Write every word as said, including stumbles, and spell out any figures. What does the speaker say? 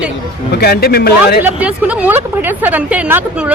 Okay, అంటే మిమ్మల్ని fill up చేసుకుంటే మూలకు పడేస్తారు అంతే నాకు.